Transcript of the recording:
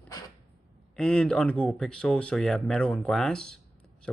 And on the Google Pixel, so you have metal and glass. So